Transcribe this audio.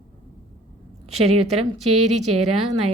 ശരിയുത്തരം ചേരിചേരാ നയം.